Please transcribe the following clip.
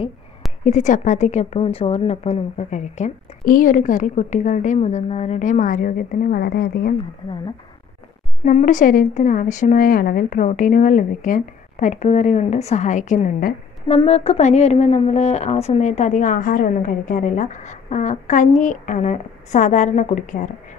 ഇത് ചപ്പാത്തിക്കൊപ്പവും ചോറിനൊപ്പവും നമുക്ക് കഴിക്കാം. ഈ ഒരു കറി കുട്ടികളുടെയും മുതിർന്നവരുടെയും ആരോഗ്യത്തിന് വളരെയധികം നല്ലതാണ്. നമ്മുടെ ശരീരത്തിന് ആവശ്യമായ അളവിൽ പ്രോട്ടീനുകൾ ലഭിക്കാൻ പരിപ്പ് കറി കൊണ്ട് സഹായിക്കുന്നുണ്ട്. നമ്മൾക്ക് പനി വരുമ്പോൾ നമ്മൾ ആ സമയത്ത് അധികം ആഹാരമൊന്നും കഴിക്കാറില്ല. കഞ്ഞി ആണ് സാധാരണ കുടിക്കാറ്.